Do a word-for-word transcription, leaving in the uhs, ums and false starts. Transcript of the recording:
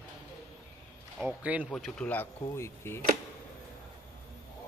Oke, info judul lagu iki.